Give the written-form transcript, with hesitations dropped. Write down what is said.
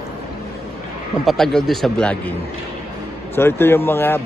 Pampatagal din sa vlogging. So ito yung mga